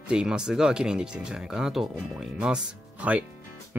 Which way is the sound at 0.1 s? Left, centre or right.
Centre.